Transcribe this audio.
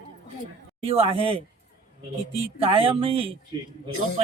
आहे की ती कायमही.